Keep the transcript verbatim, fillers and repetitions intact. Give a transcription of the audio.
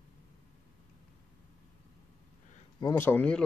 Vamos a unir.